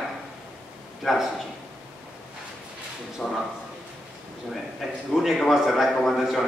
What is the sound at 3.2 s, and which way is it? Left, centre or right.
Speech, left.